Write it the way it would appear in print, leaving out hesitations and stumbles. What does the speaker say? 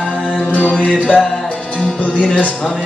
Find her way back to Bolinas, honey.